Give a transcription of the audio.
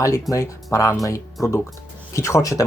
Квалітный, парадный продукт. Кідь хочете